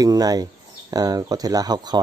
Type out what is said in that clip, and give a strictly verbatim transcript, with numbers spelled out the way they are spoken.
Này à, có thể là học hỏi.